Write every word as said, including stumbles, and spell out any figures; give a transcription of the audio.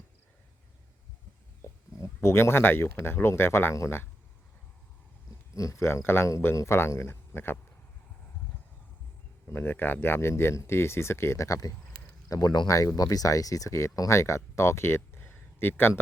ปลูกยังไม่ทันได้อยู่นะลงแต่ฝรั่งคนนะ อืมเฟืองกำลังเบิงฝรั่งอยู่นะนะครับ บรรยากาศยามเย็นๆที่ศรีสะเกษนะครับนี่ ตำบลหนองไฮอุทุมพรพิสัยศรีสะเกษหนองไฮกับต่อเขต ติดกัน